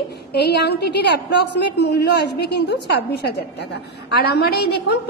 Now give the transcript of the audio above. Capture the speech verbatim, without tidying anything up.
এই আংটিটির অ্যাপ্রক্সিমেট মূল্য আসবে কিন্তু ছাব্বিশ হাজার টাকা। আর আমার এই দেখুন।